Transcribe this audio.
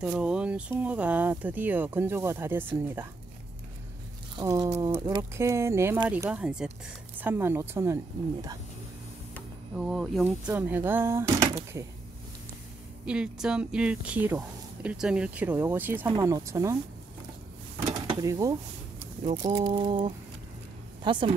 들어온 숭어가 드디어 건조가 다 됐습니다. 요렇게 4마리가 한 세트 35,000원입니다. 요거 0.해가 이렇게 1.1kg, 1.1kg 요것이 35,000원. 그리고 요거 다섯.